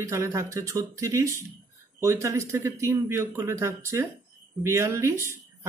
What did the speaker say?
তাহলে থাকছে 36, 45 থেকে 3 বিয়োগ করলে থাকছে 42।